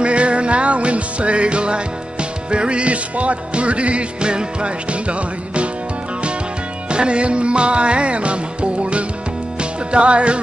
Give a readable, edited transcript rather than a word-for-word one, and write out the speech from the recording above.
Here now in Sagalak, very spot where these men crashed and died. And in my hand I'm holding the diary.